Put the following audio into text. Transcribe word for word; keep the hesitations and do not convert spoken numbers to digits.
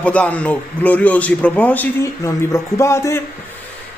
Capodanno gloriosi propositi, non vi preoccupate.